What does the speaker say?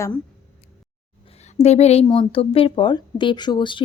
দেবের এই মন্তব্যের পর দেব শুভশ্রী।